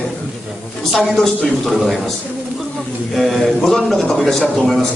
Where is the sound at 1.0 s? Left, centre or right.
Centre.